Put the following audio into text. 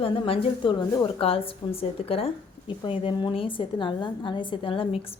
வந்து மஞ்சள் தூள் வந்து ஒரு 1/4 ஸ்பூன் சேர்த்துக்கிறேன். இப்போ இதை மூணையும் சேர்த்து நல்லா மிக்ஸ்.